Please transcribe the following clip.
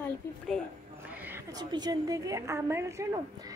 লাল পিঁপড়ে। আচ্ছা, পিছন থেকে আমার জানো।